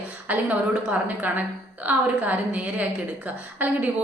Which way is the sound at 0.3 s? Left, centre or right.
Right.